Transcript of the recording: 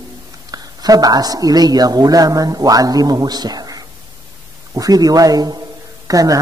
فابعث إلي غلاما أعلمه السحر. وفي رواية كان.